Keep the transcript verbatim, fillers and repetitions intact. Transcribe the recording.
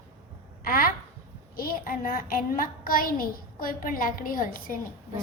આ એ અને એનમાં કંઈ નહીં, કોઈ પણ લાકડી હલશે નહીં.